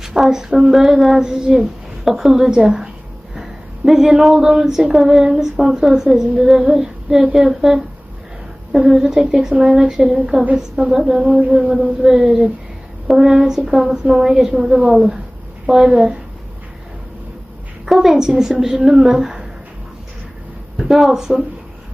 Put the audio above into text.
Açtım böyle garanticiyim. Akıllıca. Biz yeni olduğumuz için kafelerimiz kontrol sürecinde. DKF hepimizi tek tek sınayarak şehrin kahve standartlarına uyup uymadığımızı belirleyecek. Kafelerin açık kalması sınamaya geçmemize bağlı. Vay be. Kafen için isim düşündün mü? Ne olsun?